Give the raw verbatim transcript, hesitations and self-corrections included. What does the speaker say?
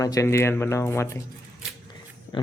ચંદ્રયાન બનાવવા માટે.